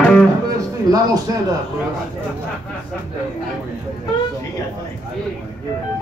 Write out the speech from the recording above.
Louis Stephen, I'm gonna stand up, Louis. G, I think.